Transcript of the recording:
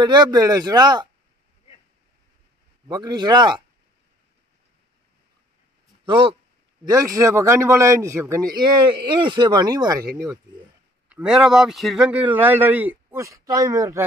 बेड़े चरा, बकरी चरा। तो देश की सेवा करनी बोला, ये नहीं सेवा करनी, ये सेवा नहीं हमारे से नहीं होती है। मेरा बाप श्रीलंका की लड़ाई लड़ी, उस टाइम में।